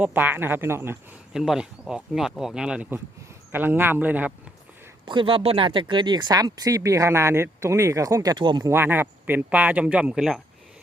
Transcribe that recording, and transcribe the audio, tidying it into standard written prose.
ปะนะครับพี่น้องนะเห็นบ่นี่ออกยอดออกอย่างไรนี่คุณกำลังงามเลยนะครับ คือว่าบ่น่าจะเกิดอีก3-4 ปีข้างหน้านี่ตรงนี้ก็คงจะท่วมหัวนะครับเป็นป่าย่อมๆขึ้นแล้ว